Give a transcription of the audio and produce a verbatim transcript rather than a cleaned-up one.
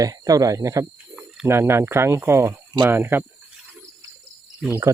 เท่าไหร่นะครับ นานๆครั้งก็มานะครับ นี่ก็